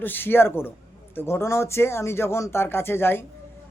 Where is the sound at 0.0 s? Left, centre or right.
Left.